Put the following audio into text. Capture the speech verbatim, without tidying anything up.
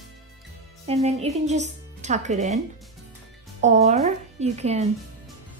And then you can just tuck it in, or you can